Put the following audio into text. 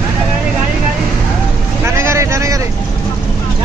ডানে গাড়ি, ডানে গাড়ি।